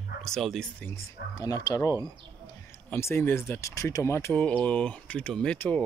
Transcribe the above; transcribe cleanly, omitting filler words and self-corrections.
To sell these things. And after all, I'm saying this, that tree tomato or Tree Tomato.